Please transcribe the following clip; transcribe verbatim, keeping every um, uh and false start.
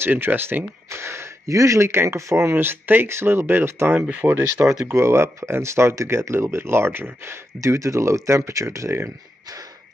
Interesting. Usually Cancriformis takes a little bit of time before they start to grow up and start to get a little bit larger due to the low temperature they're in.